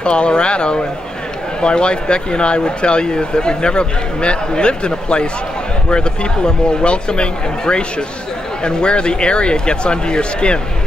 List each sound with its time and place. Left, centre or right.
0.0 s speech: left